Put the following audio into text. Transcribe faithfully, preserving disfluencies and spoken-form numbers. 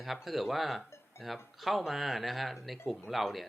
นะครับถ้าเกิดว่านะครับเข้ามานะฮะในกลุ่มของเราเนี่ย